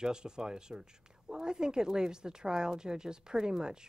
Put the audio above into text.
Justify a search? Well, I think it leaves the trial judges pretty much